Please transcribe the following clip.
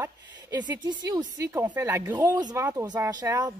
Et c'est ici aussi qu'on fait la grosse vente aux enchères.